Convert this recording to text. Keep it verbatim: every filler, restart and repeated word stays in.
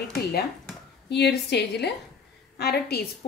ആയിട്ടില്ല. ഈ ഒരു സ്റ്റേജിൽ അര ടീസ്പൂൺ.